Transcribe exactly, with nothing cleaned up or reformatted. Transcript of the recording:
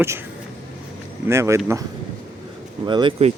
Не видно великої.